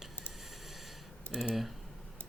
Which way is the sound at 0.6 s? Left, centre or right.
Centre.